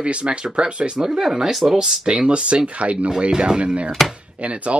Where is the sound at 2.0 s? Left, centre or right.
Right.